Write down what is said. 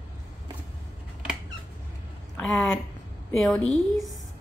At Buildies.